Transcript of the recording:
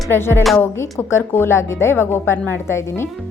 Pressure ಎಲ್ಲ ಹೋಗಿ cooker cool ಆಗಿದೆ. ಇವಾಗ ಓಪನ್ ಮಾಡ್ತಾ ಇದ್ದೀನಿ.